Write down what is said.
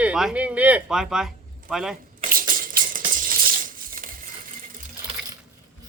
ปล่อย นิ่งๆดิ ปล่อยปล่อยปล่อยเลย